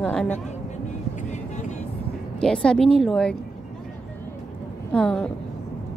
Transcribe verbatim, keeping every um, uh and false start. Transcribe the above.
Anak. Kaya sabi ni Lord, uh,